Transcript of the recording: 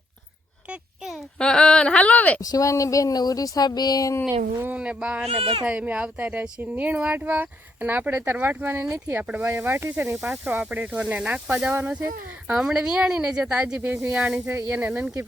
હા, હાલો હવે શિવાની બેન ને ઉરીસા બેન ને હું ને બા ને બધા અમે આવતા રહ્યા છીએ નીણ વાટવા. અને આપણે તાર વાટવાની નથી, આપણે બાએ વાટી છે ને એ પાથરો આપણે ઢોરને નાખવા જવાનો છે. હમણે વિયાણીને જે તાજી ભેંસ વિયાણી છે એને નનકી.